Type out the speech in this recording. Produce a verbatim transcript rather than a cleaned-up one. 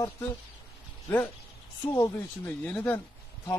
Arttı ve su olduğu için de yeniden tarla